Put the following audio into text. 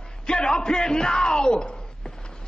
Get up here now!